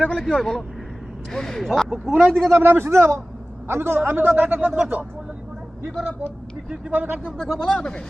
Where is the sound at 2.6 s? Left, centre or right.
Right.